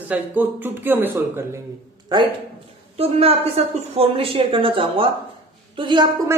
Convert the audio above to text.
Exercise को चुटकियों में सोल्व कर लेंगे, राइट। तो मैं आपके साथ कुछ फॉर्मूले शेयर करना चाहूंगा। तो जी आपको मैं